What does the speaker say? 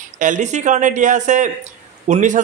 LDCৰ কাৰণে দিয়া আছে 19।